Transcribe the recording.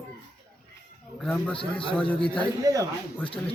গ্রামবাসীদের সহযোগিতায় post office.